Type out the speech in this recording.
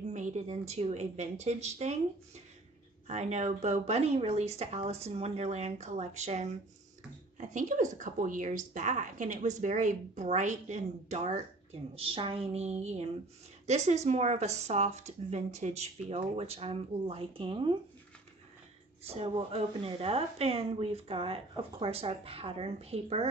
Made it into a vintage thing. I know BoBunny released an Alice in Wonderland collection, I think it was a couple years back, and it was very bright and dark and shiny, and this is more of a soft vintage feel, which I'm liking. So we'll open it up, and we've got, of course, our pattern paper.